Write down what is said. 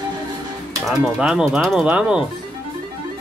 Vamos, vamos, vamos, vamos.